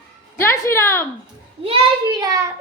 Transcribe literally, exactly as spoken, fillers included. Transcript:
Joy Shriram. Joy Shriram.